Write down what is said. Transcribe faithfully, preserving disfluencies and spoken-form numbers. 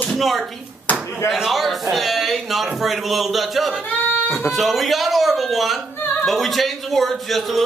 Snarky, and ours say, not afraid of a little Dutch oven. So we got Orville one, but we changed the words just a little.